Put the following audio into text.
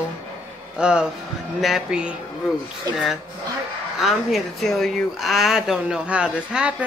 Of nappy roots. Now, I'm here to tell you, I don't know how this happened.